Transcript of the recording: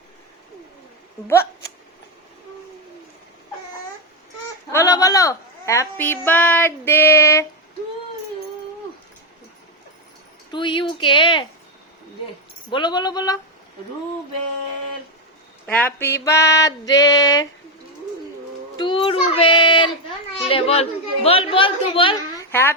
বলো বলো, happy birthday to you কে? বলো বলো বলো। Rubel. Happy birthday to Rubel. লে বল বল বল, তুই বল। হ্যাপি।